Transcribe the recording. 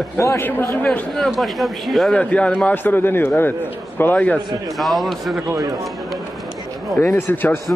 Maaşımızı versinler, başka bir şey Evet, yani maaşlar ödeniyor. Evet. Kolay gelsin. Sağ olun, size de kolay gelsin. Eynesil Çarşısı.